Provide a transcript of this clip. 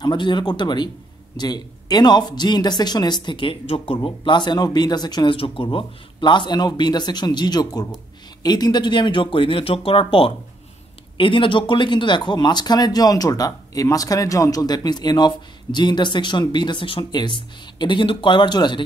আমরা যদি এটা করতে পারি যে N of G intersection S থেকে যোগ করব, plus N of B intersection S যোগ করব, plus N of B intersection G যোগ করব। এই তিনটা যদি আমি যোগ করি, তিনটা যোগ করার পর এই তিনটা যোগ করলে কিন্তু দেখো মাঝখানের যে অঞ্চলটা, এই মাঝখানের যে অঞ্চল, that means N of G intersection B intersection S, এটা কিন্তু কয়বার চলে আসে? এটা।